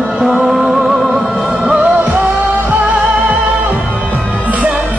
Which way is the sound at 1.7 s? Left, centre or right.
Right.